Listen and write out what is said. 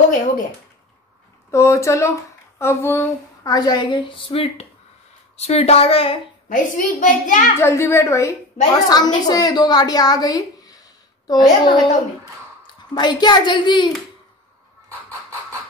हो गया, हो गया। तो चलो अब आ जाएंगे स्वीट, स्वीट आ गए। भाई स्वीट बैठ जा, जल्दी बैठ भाई। और सामने से दो गाड़ी आ गई तो भाई क्या जल्दी।